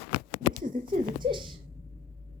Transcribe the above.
দেখছিস দেখছিস দেখছিস?